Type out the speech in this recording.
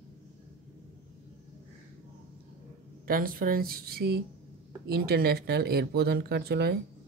Transparency international এর প্রধান কার্যালয়।